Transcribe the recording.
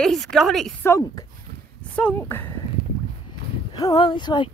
It's gone, it's sunk. Sunk. Come on this way.